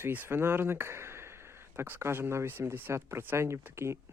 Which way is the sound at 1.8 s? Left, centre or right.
Right.